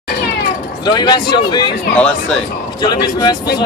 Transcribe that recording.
Zdraví vás Šafy. A Lesy. Chtěli bychom vás pozvat.